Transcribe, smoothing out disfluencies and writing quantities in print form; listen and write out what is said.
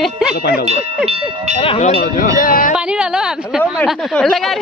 पानी डाल दो। पानी डालो आप। लगा।